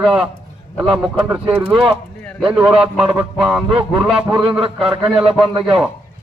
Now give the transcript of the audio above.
ಎಲ್ಲ ಮುಖಂಡರು ಸೇರಿದು ಎಲ್ಲಿ ಹೋರಾಟ ಮಾಡ್ಬೇಕಪ್ಪ ಅಂದು ಗುರ್ಲಾಪುರದಿಂದ ಕಾರ್ಖಾನೆ ಎಲ್ಲ ಬಂದಾಗ್ಯಾವ.